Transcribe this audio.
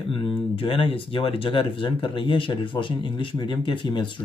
जो है ना ये वाली जगह रिप्रेजेंट कर रही है shaded portion English medium के फीमेल।